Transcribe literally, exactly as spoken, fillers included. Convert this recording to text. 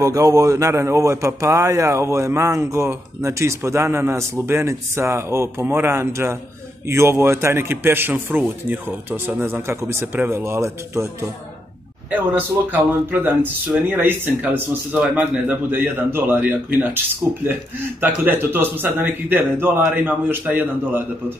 Evo ga, ovo, naravno, ovo je papaja, ovo je mango, znači ispod ananas, lubenica, ovo pomorandža i ovo je taj neki passion fruit njihov, to sad ne znam kako bi se prevelo, ali eto, to je to. Evo nas u lokalnoj prodavnici suvenira, iscenkali smo se za ovaj magnet da bude jedan dolar, iako inače skuplje. Tako da eto, to smo sad na nekih devet dolara, imamo još taj jedan dolar da potrošimo.